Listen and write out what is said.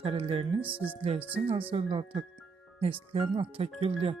Karelerini sizler için hazırladık. Neslihan Atagül.